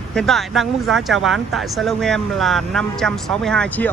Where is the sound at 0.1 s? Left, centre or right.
Centre.